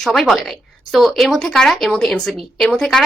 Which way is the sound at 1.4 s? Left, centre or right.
Centre.